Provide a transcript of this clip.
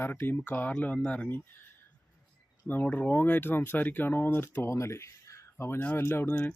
വേറെ ടീം കാറിൽ വന്നിറങ്ങി നമ്മളോട് റോങ് ആയിട്ട് സംസാരിക്കുകയാണോ എന്നൊരു തോന്നൽ. അപ്പോൾ ഞാൻ എല്ലാം അവിടുന്ന്.